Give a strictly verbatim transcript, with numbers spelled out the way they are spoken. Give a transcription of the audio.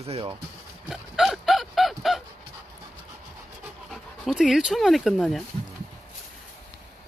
주세요. 어떻게 일 초 만에 끝나냐?